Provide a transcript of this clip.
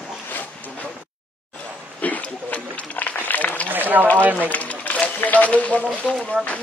ក្រៅអយមិន ជាដល់លុយបនទូ។